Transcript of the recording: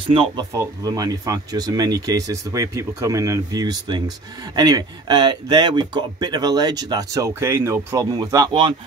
It's not the fault of the manufacturers in many cases, the way people come in and abuse things. Anyway, there we've got a bit of a ledge. That's okay, no problem with that one.